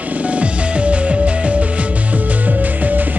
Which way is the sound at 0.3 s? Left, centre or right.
Right.